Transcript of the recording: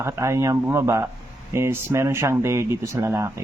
Bakit ayaw niyang bumaba is meron siyang dare dito sa lalaki.